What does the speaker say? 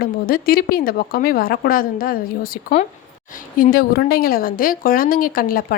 போது திருப்பி இந்த பக்கமே வரக்கூடாதுன்னு தான் அதை யோசிக்கும். இந்த உருண்டைங்களை வந்து குழந்தைங்க கண்ணில்.